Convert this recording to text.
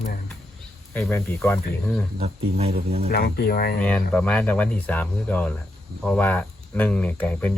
แม่น เอ้ยแม่นปีก่อนปีฮื้อ รับปีใหม่เดี๋ยวเป็นยังไง หลังปีใหม่ แม่นประมาณแต่วันที่3คือเก่าล่ะเพราะว่าหนึ่งเนี่ยไก่เพิ่น